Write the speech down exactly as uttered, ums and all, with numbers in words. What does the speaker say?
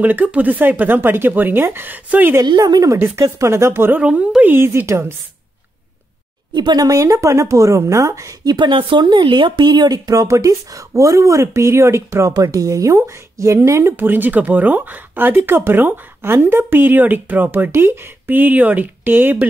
உங்களுக்கு புதுசாக இப்போ தான் படிக்க போகிறீங்க. ஸோ இது எல்லாமே நம்ம டிஸ்கஸ் பண்ண தான் போகிறோம். ரொம்ப ஈஸி டேர்ம்ஸ். இப்போ நம்ம என்ன பண்ண போகிறோம்னா, இப்போ நான் சொன்னேன் இல்லையா பீரியாடிக் ப்ராப்பர்ட்டிஸ், ஒரு ஒரு பீரியாடிக் ப்ராப்பர்ட்டியையும் என்னன்னு புரிஞ்சுக்க போகிறோம். அதுக்கப்புறம் அந்த periodic property periodic table.